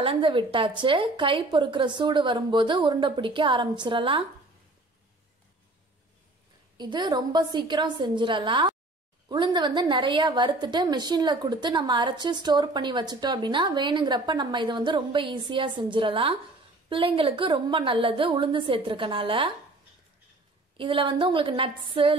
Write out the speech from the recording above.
கலந்து விட்டாச்சு. கை பொறுக்கிற சூடு வரும்போது உருண்டை பிடிக்க ஆரம்பிச்சிடலாம். இது ரொம்ப சீக்கிரம் செஞ்சிடலாம். உளுந்து வந்து நிறைய வறுத்துட்டு மிஷின்ல கொடுத்து நம்ம அரைச்சி ஸ்டோர் பண்ணி வச்சுட்டோம் அப்படின்னா வேணுங்கிறப்ப நம்ம இதை வந்து ரொம்ப ஈஸியா செஞ்சிடலாம். பிள்ளைங்களுக்கு ரொம்ப நல்லது உளுந்து சேர்த்துருக்கனால. இதுல வந்து உங்களுக்கு நட்ஸு,